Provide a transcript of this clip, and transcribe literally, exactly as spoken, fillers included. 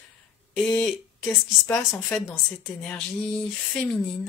Et qu'est-ce qui se passe en fait dans cette énergie féminine?